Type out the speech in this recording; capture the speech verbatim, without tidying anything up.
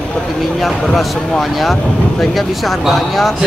Seperti minyak, beras, semuanya, sehingga bisa harganya.